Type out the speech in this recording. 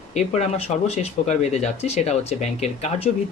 এরপর আমরা সর্বশেষ প্রকারভেদে যাচ্ছি, সেটা হচ্ছে ব্যাংকের কার্যভিত্তিক।